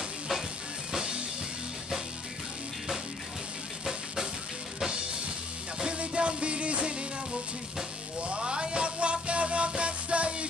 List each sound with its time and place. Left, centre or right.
5.9 s music: right
8.2 s music: right